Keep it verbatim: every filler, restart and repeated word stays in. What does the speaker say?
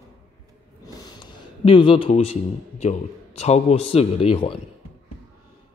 例如说，图形有超过四个的一环。